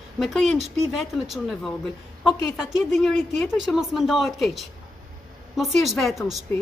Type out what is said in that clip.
Me kë je në shtëpi vetëm me çunën e vogël. Okej, tha të jetë dhe njëri tjetër që mos mendohet keq. Mos jesh vetëm në shtëpi.